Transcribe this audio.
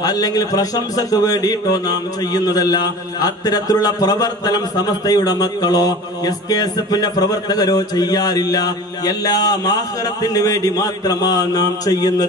അല്ലെങ്കിൽ പ്രശംസക്ക് വേണ്ടിയിട്ടോ നാം ചെയ്യുന്നതല്ല. അത്തരത്തിലുള്ള പ്രവർത്തനം സമസ്തയുടെ മക്കളോ SKSSFന്റെ പ്രവർത്തകരോ ചെയ്യാറില്ല. എല്ലാം ആഖിറത്തിന് വേണ്ടി മാത്രമാണ് നാം ചെയ്യുന്നത്.